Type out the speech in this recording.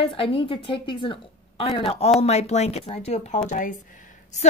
I need to take these and iron out all my blankets, and I do apologize. So.